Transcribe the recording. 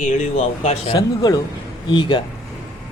ಎಳೆಯುವ ಅವಕಾಶ. ಸಂಘಗಳು ಈಗ.